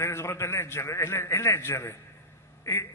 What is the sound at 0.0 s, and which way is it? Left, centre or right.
A man's voice, left.